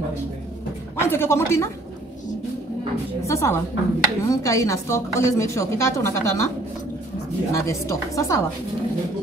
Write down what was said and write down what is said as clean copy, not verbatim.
Wantoke kwa mutina. Sawa sawa. Kai na stock, always make sure ukikata unakata na the stock. Sawa sawa.